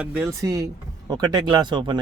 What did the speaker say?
నాకు తెలిసి ఒకటే గ్లాస్ ఓపెన్.